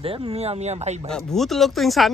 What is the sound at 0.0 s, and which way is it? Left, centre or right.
Speech, right.